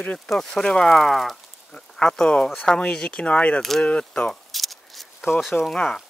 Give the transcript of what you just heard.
するとそれはあと寒い時期の間ずっと東照が。